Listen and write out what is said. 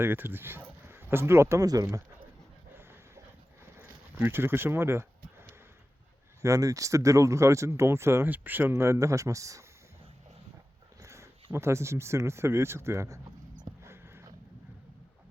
Getirdik. Tyson dur, atlama üzerime. Bu ikili kışın var ya. Yani ikisi de deli oldukları için domuz falan hiçbir şey onun elinden kaçmaz. Ama Tyson şimdi sinirli seviyeye çıktı yani.